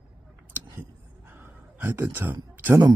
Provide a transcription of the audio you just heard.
하여튼 참 저는.